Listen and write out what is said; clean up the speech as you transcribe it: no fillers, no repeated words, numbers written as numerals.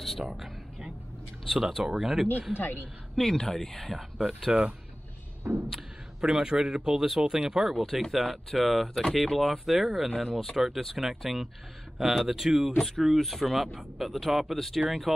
To stock. Okay. So that's what we're gonna do. Neat and tidy. Neat and tidy, yeah. But pretty much ready to pull this whole thing apart. We'll take that the cable off there, and then we'll start disconnecting the two screws from up at the top of the steering column.